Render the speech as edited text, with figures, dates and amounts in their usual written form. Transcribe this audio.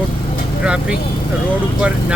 Traffic road ઉપર.